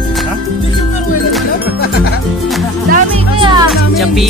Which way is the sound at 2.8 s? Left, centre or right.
Centre.